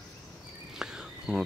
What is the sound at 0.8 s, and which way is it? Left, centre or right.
Cricket, centre.